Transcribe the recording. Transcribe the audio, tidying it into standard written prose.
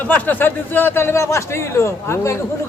পাঁচটা সাইড দিচ্ছ, তাহলে বা পাঁচটাই হইলো। আর কোনো।